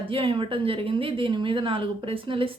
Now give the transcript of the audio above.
పద్యం ఇవ్వటం జరిగింది. దీని మీద 4 ప్రశ్నలు.